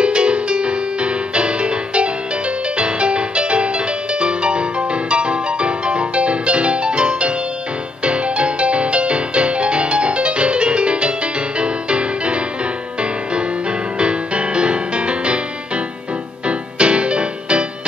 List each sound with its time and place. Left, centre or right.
0.0 s music: right